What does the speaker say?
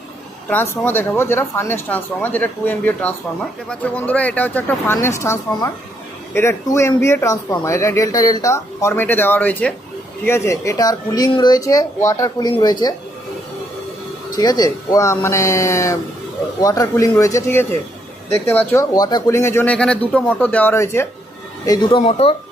Transformer দেখাবো, যেটা furnace transformer, যেটা 2 MVA transformer. দেখতে পাচ্ছ বন্ধুরা, এটা হচ্ছে একটা ফার্নেস ট্রান্সফর্মার। এটা 2 MVA transformer. এটা ডেল্টা ডেল্টা ফরম্যাটে দেওয়া রয়েছে, ঠিক আছে? এটার কুলিং রয়েছে, ওয়াটার কুলিং রয়েছে, ঠিক আছে? মানে ওয়াটার কুলিং রয়েছে, ঠিক আছে? দেখতে পাচ্ছ, ওয়াটার কুলিংয়ের জন্য এখানে দুটো মোটর দেওয়া রয়েছে। এই দুটো মোটর।